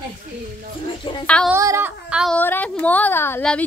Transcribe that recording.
Ahora es moda. La